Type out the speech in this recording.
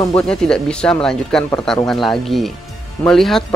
Membuatnya tidak bisa melanjutkan pertarungan lagi. Melihat